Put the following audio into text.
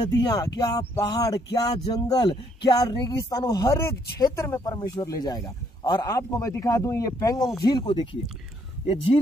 नदियां, क्या पहाड़, क्या जंगल, क्या रेगिस्तान, हर एक क्षेत्र में परमेश्वर ले जाएगा। और आपको मैं दिखा दूं, ये पैंगोंग झील को देखिए, ये झील।